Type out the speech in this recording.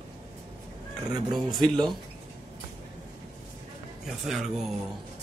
Reproducirlo y hacer algo.